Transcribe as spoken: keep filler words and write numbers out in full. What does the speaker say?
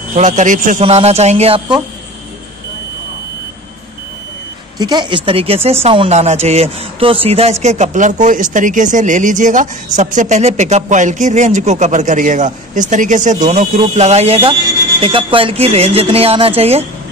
थोड़ा करीब से सुनाना चाहेंगे आपको, ठीक है। इस तरीके से साउंड आना चाहिए। तो सीधा इसके कपलर को इस तरीके से ले लीजिएगा। सबसे पहले पिकअप कॉइल की रेंज को कवर करिएगा। इस तरीके से दोनों ग्रुप लगाइएगा। पिकअप कॉइल की रेंज इतनी आना चाहिए।